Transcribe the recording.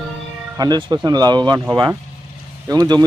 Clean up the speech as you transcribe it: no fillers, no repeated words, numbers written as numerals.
100% লাভবান হবা। এবং জমি।